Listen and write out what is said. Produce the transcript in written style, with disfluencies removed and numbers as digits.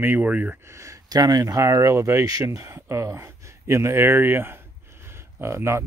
Me where you're kind of in higher elevation in the area, not